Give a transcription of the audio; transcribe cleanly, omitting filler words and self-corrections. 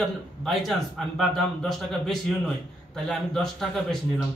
By chance আমি বা দাম 10 টাকা বেশিও নয়, তাহলে আমি 10 টাকা বেশি নিলাম।